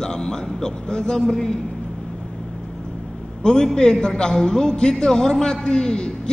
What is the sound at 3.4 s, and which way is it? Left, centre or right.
A man's voice, centre.